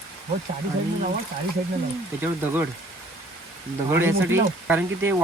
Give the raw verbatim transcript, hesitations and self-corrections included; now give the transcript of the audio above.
हो, चारी साईडने लावा, चारी साईडने लावा. त्याच्यावर दगड दगड यासाठी, कारण की ते.